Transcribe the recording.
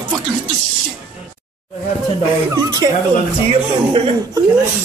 Fucking hit the shit. I have $10. You can't go deep. Can I?